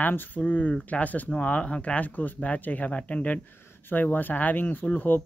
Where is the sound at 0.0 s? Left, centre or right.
Left.